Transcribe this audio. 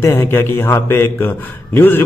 हैं क्या कि यहाँ पे एक न्यूज़।